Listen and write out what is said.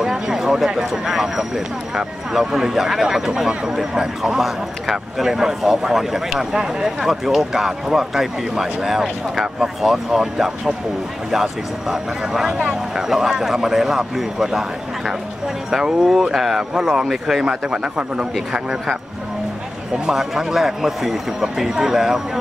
ที่เขาได้ประสบความสำเร็จ ครับ เราก็เลยอยากจะประสบความสำเร็จแบบเขาบ้าง ครับ ก็เลยมาขอพรจากท่าน ก็ถือโอกาสเพราะว่าใกล้ปีใหม่แล้ว ครับ มาขอพรจากพ่อปู่พญาศรีสัตตนาคราช ครับ เราอาจจะทำอะไรราบรื่นก็ได้ ครับ แล้วพ่อรองเนี่ยเคยมาจังหวัดนครพนมกี่ครั้งแล้วครับ ผมมาครั้งแรกเมื่อ 40 กว่าปีที่แล้ว